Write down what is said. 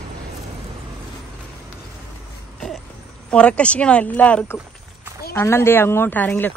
ഉറക്കക്ഷീണം എല്ലാവർക്കും. അണ്ണൻ ദേ അങ്ങോട്ട് ആരെങ്കിലും.